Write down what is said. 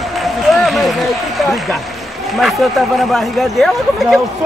Ué, mas aí que tá. Obrigado. Mas se eu tava na barriga dela, como é que... Não.